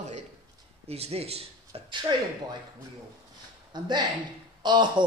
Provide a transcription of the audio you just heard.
It is this, a trail bike wheel. And then, oh,